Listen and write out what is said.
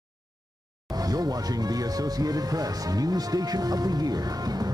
You're watching the Associated Press News Station of the Year.